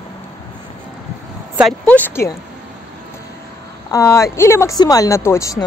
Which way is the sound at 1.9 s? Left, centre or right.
Centre.